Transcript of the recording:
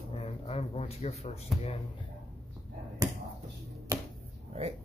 And I'm going to go first again. Alright.